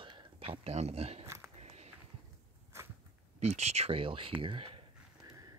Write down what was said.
Pop down to the beach trail here.